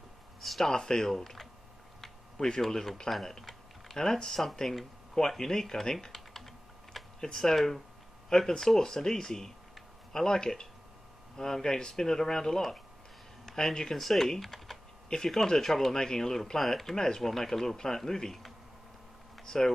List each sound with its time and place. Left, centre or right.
0.4 s speech: centre
0.7 s speech: centre
2.6 s speech: centre
5.4 s typing: centre
7.2 s speech: centre
19.4 s speech: centre